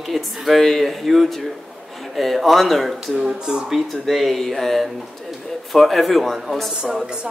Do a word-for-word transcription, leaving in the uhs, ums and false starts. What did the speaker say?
It's very huge uh, honor to, to be today and for everyone, also for others.